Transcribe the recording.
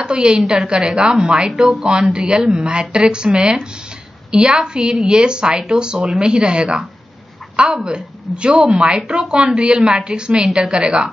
तो ये इंटर करेगा माइटोकॉन्ड्रियल मैट्रिक्स में या फिर ये साइटोसोल में ही रहेगा। अब जो माइटोकॉन्ड्रियल मैट्रिक्स में इंटर करेगा।